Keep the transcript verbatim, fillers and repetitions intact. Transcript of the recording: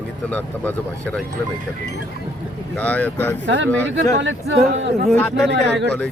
सांगितलं ना, आता माझं भाषण ऐकलं नाही का तुम्ही? काय आता? मेडिकल कॉलेजचं मेडिकल कॉलेज.